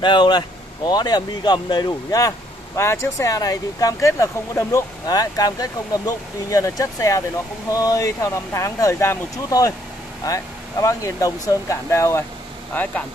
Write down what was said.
Đều này, có đèn bi gầm đầy đủ nhá. Và chiếc xe này thì cam kết là không có đâm đụng. Đấy, cam kết không đâm đụng. Tuy nhiên là chất xe thì nó cũng hơi theo năm tháng thời gian một chút thôi. Đấy, các bác nhìn đồng sơn cản đều này. Đấy, cản.